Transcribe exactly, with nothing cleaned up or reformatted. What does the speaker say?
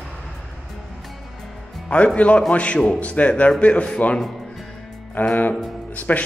I hope you like my shorts. They're, they're a bit of fun, uh, especially.